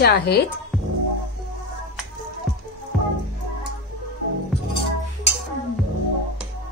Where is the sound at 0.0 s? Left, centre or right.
Left.